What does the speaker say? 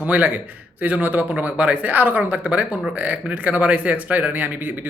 সময় লাগে, তো এই জন্য হয়তো বা 15 মার্ক বাড়াইছে। আরও কারণ থাকতে পারে, 1 মিনিট কেন বাড়াইছে এক্সট্রা, এটা নিয়ে আমি ভিডিও।